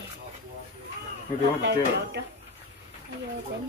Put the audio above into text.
Cái thứ mà chơi.